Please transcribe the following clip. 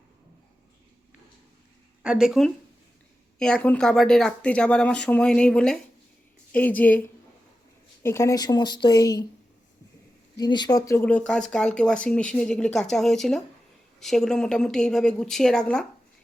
আর দেখুন, এখন কাবার্ডে রাখতে যাবার আমার সময় নেই বলে এই যে এখানে সমস্ত এই জিনিসপত্রগুলো কালকে ওয়াশিং মেশিনে যেগুলি কাচা হয়েছিল সেগুলো মোটামুটি এইভাবে গুছিয়ে রাখলাম।